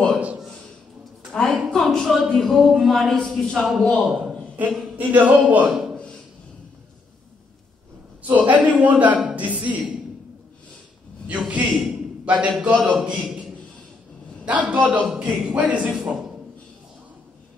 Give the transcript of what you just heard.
World. I control the whole marine spiritual world. In the whole world. So anyone that deceive, you kill by the God of geek. That God of geek, where is it from?